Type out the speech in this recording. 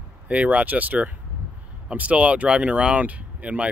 Hey Rochester, I'm still out driving around in my